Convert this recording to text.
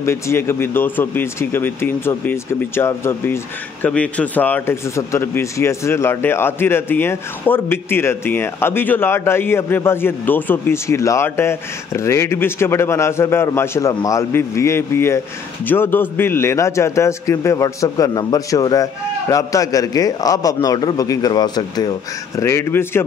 बेची है, कभी 200 पीस की, कभी 300 पीस, कभी 400 पीस, कभी 160, 170 पीस की, ऐसे ऐसे लाटें आती रहती हैं और बिकती रहती हैं। अभी जो लाट आई है अपने पास ये 200 पीस की लाट है। रेट भी इसके बड़े मुनासिब है और माशाल्लाह माल भी VIP है। जो दोस्त भी लेना चाहता है स्क्रीन पे व्हाट्सएप का नंबर शो हो रहा है, राब्ता करके आप अपना ऑर्डर बुकिंग करवा सकते हो। रेट भी इसके।